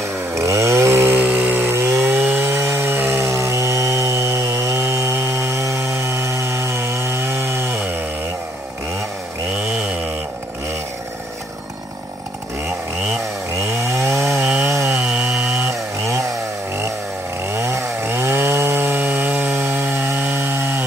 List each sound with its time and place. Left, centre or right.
0.3 s chainsaw: right
13.6 s chainsaw: right
15.0 s chainsaw: centre
17.6 s chainsaw: right